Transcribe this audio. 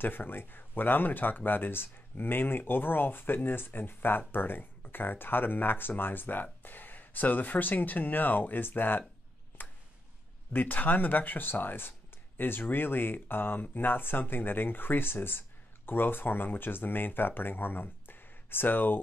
Differently. What I'm going to talk about is mainly overall fitness and fat burning, okay? How to maximize that. So the first thing to know is that the time of exercise is really not something that increases growth hormone, which is the main fat burning hormone. So